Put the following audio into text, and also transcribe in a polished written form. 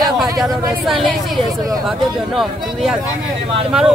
ခါကျတော့ ဆန်လေးရှိတယ်ဆိုတော့ ဘာပြောပြောနော် လူတွေက ကျမတို့။